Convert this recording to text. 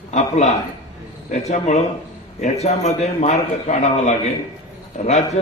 आपला आहे. त्याच्यामुळं याच्यामध्ये मार्ग काढावा लागेल. राज्य.